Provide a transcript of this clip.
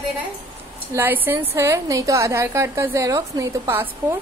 देना है? लाइसेंस है, नहीं तो आधार कार्ड का जेरोक्स, नहीं तो पासपोर्ट।